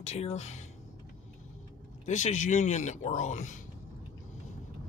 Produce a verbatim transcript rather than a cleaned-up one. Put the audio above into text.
Here. This is Union that we're on.